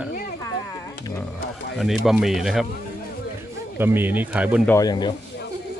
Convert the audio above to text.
อันนี้บะหมี่นะครับ บะหมี่นี่ขายบนดอยอย่างเดียว